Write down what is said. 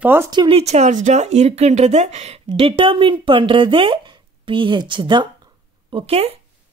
Positively சார்ஜாக இருக்குன்றதை determine பண்ணுறதே pH தான். ஓகே.